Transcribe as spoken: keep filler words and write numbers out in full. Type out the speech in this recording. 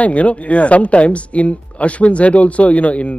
You know, Yeah. sometimes in Ashwin's head also, you know, in.